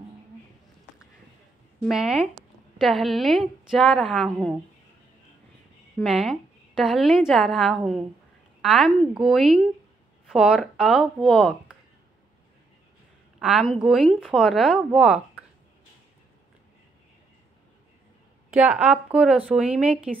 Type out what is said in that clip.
मैं टहलने जा रहा हूँ। मैं टहलने जा रहा हूँ। I am going for a walk. I am going for a walk. क्या आपको रसोई में किसी